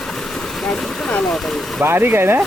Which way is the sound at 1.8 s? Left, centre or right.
Right.